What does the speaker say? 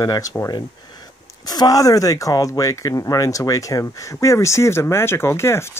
The next morning. "Father," they called, running to wake him, "we have received a magical gift.